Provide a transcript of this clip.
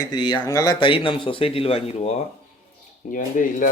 அங்கெல்லாம் தயிர் நம்ம சொசைட்டியில் வாங்கிடுவோம். இங்கே வந்து.